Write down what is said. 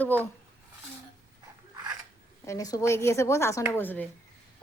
শুভ, এনে শুভ এগিয়ে এসে বস, আসনে বসবে।